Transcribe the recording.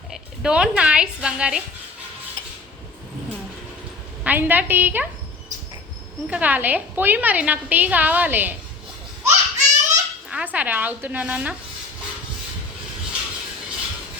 Don't noise బంగారి. అయిందా టీగా? ఇంకా కాలే. పోయి మరి, నాకు టీ కావాలి. సరే, ఆగుతున్నానన్న.